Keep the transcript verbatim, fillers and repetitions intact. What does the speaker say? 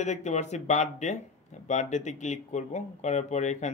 দেখতে পাচ্ছি বার্থডে, বার্থডেতে ক্লিক করব। করার পরে এখান।